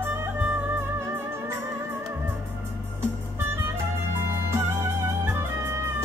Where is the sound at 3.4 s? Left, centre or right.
Right.